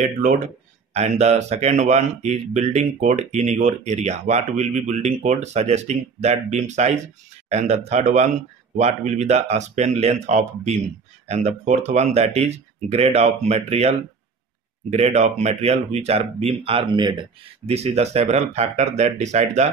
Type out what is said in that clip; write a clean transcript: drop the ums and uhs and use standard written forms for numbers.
Load. And the second one is building code in your area. What will be building code suggesting that beam size? And the third one, what will be the span length of beam? And the fourth one, that is grade of material which are beam are made. This is the several factors that decide the